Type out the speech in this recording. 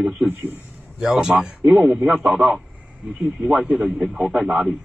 个事情，了解。好吗？因为我们要找到你信息外泄的源头在哪里。